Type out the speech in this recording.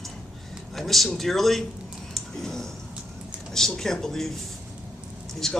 I miss him dearly. I still can't believe he's gone.